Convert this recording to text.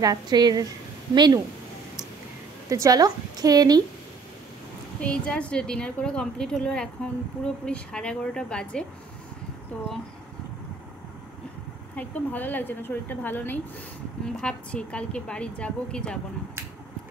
রাত্রের মেনু। তো চলো খেয়ে নিই। তো এই জাস্ট ডিনার করে কমপ্লিট হলো, আর এখন পুরোপুরি 11:30 বাজে। তো একদম ভালো লাগছে না, শরীরটা ভালো নেই। ভাবছি কালকে বাড়ি যাব কি যাব না।